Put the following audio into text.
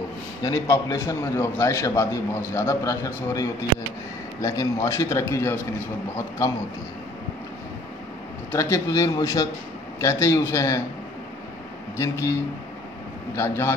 यानी पॉपुलेशन में जो अफजाइश आबादी बहुत ज़्यादा प्रेशर से हो रही होती है, लेकिन मुआशी तरक्की जो है उसकी निस्बत बहुत कम होती है। तो तरक्की पज़ीर मईशत कहते ही उसे हैं जिनकी जहाँ।